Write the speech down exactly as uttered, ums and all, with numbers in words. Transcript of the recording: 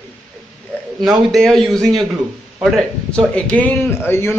Now they are using a glue. All right, so again, uh, you know.